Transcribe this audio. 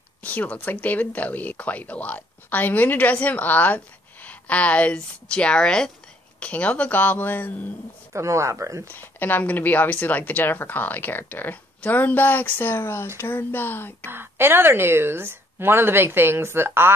He looks like David Bowie quite a lot. I'm going to dress him up as Jareth, King of the Goblins from the Labyrinth. And I'm going to be obviously like the Jennifer Connelly character. Turn back, Sarah, turn back. In other news, one of the big things that